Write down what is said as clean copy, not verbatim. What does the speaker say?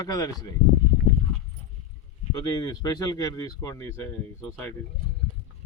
తడిసినాయి. కొద్దిగా ఇది special care తీసుకోండి ఈ సొసైటీ.